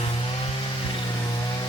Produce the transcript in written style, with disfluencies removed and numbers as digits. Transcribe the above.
(no speech)